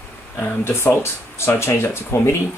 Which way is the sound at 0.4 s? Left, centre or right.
Left.